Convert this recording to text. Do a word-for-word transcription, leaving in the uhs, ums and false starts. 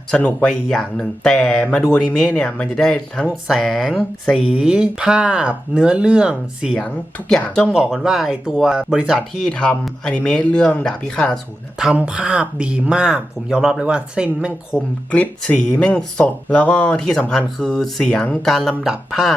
สนุกไปอีกอย่างหนึ่ง แต่มาดูอนิเมะเนี่ยมันจะได้ทั้งแสง สี ภาพ เนื้อเรื่องเสียงทุกอย่างต้องบอกก่อนว่าไอตัวบริษัทที่ทำอนิเมะเรื่องดาบพิฆาตอสูรนะทำภาพดีมาก ผมยอมรับเลยว่าเส้นแม่งคมกริบสีแม่งสด แล้วก็ที่สำคัญคือเสียงการลำดับภาค